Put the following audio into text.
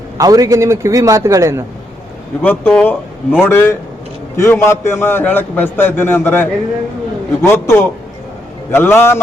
ಅವರಿಗೆ ನಿಮ್ಮ ಕಿವಿ ಮಾತುಗಳೇನು? ಇವತ್ತು ನೋಡಿ, ಕಿವಿ ಮಾತೇನ ಹೇಳಕ್ ಬಯಸ್ತಾ ಇದ್ದೇನೆ ಅಂದ್ರೆ, ಇವತ್ತು ಎಲ್ಲಾ.